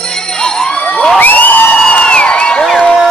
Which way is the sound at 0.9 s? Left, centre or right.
Left.